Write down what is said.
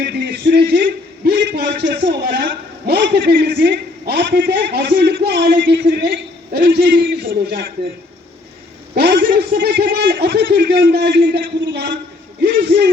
Sürecin bir parçası olarak Maltepe'mizi afete hazırlıklı hale getirmek önceliğimiz olacaktır. Gazi Mustafa Kemal Atatürk önderliğinde kurulan 100 yıl